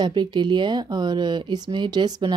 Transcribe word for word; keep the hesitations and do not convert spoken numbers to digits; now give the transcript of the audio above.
Fabric ले लिया है और इसमें ड्रेस बना।